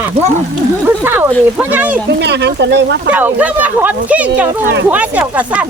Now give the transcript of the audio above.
มื้อเช้านี่พ่อใหญ่ คุณแม่หันตัวเลขมา เจ้าคือว่าขนคิงเจ้าลูกหัวเจ้ากะสั้น